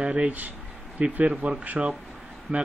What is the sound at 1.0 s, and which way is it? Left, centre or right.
Speech, right.